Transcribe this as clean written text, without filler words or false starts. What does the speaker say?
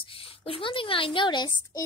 Which one thing that I noticed